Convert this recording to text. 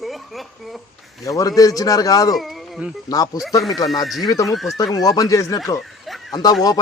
ఎవరు తెరిచినారు కాదు, నా పుస్తకం ఇట్లా నా జీవితము పుస్తకం ఓపెన్ చేసినట్లు అంతా ఓపెన్.